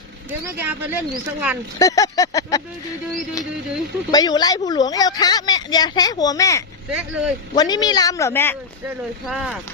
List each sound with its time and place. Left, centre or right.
0.4 s speech: centre
1.8 s speech: centre
4.1 s speech: centre
6.9 s speech: centre
7.5 s speech: centre
8.9 s speech: centre